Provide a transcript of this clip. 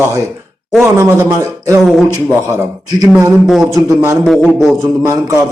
O anama da mən elə oğul kimi baxaram. Çünki mənim borcumdur, mənim oğul borcumdur, mənim qardaş.